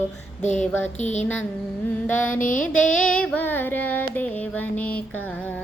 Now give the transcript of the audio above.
ದೇವಕಿ ನಂದನೆ ದೇವರ ದೇವನೇ.